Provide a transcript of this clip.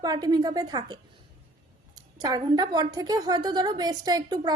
Party মেকআপে থাকে। 4 ঘন্টা পর থেকে হয়তো ধরো বেসটা একটু।